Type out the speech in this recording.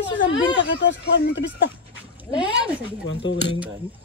Sa binta kay tuas kuan Monte Vista. Kwanto kaning.